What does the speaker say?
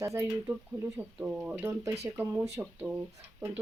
YouTube खोलू शकतो, दोन पैसे कमवू शकतो, पण तो.